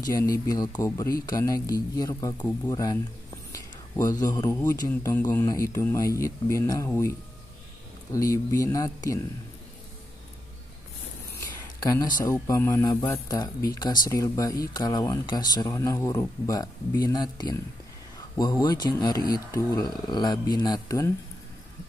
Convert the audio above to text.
Janibil qabri kana gigir pakuburan. Wa zuhruhu jeung tonggongna itu mayit binahwi libinatin kana saupamana bata bikasril ba'i kalawan kasrohna huruf ba binatin. Wa huwa jeung ari itu labinatun.